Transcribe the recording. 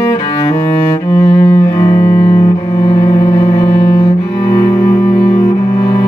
(no speech)